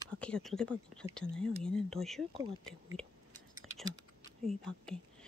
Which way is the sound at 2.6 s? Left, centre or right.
Centre.